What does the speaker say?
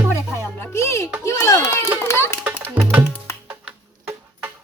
ভরে খাই আমরা। কি কি বলো, ঠিক না?